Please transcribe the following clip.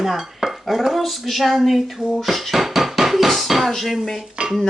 Na rozgrzany tłuszcz i smażymy.